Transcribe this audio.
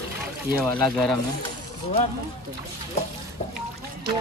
ये वाला गर्म है।